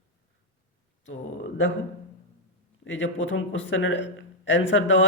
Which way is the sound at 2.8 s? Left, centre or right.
Left.